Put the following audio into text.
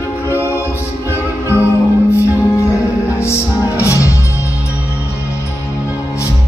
Close, you never know if you're passing out.